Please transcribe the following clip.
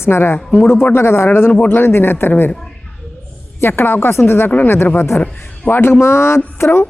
3 పూట్ల కదా, అరడజన పూట్లని తినేస్తారు మీరు. ఎక్కడ అవకాశం ఉంటుంది అక్కడ నిద్రపోతారు. వాటికి మాత్రం.